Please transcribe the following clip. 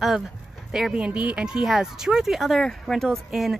of the Airbnb, and he has 2 or 3 other rentals in